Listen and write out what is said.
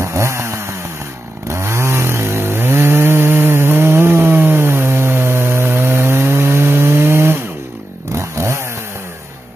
(no speech)